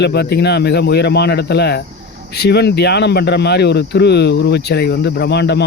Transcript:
பார்த்தீங்கன்னா மிக உயரமான இடத்துல சிவன் தியானம் பண்ணுற மாதிரி ஒரு திரு உருவச்சிலை வந்து பிரம்மாண்டமாக.